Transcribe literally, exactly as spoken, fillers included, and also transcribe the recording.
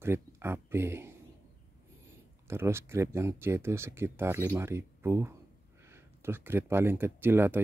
Grade A B. Terus grade yang C itu sekitar lima ribu. Terus grade paling kecil atau